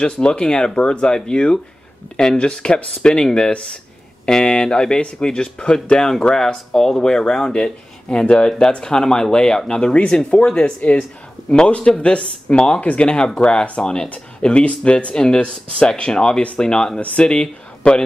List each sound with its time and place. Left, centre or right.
0.0 s speech: left
4.3 s speech: centre
6.3 s speech: centre
17.0 s speech: left
17.3 s speech: left